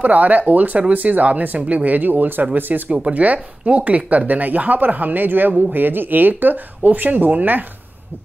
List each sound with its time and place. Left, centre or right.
0.0 s speech: right
2.7 s speech: right